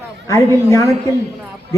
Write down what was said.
அறிவில் ஞானத்தில்.